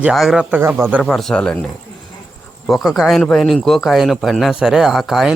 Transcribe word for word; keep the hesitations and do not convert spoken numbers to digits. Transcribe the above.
జాగ్రత్తగా భద్రపరచాలండి. ఒక కాయిన్ పైన ఇంకో కాయిన్ పడినా సరే ఆ కాయిన్.